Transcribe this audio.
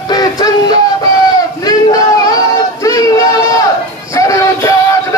जिंदाबाद जिंदाबाद जिंदाबाद। सभी।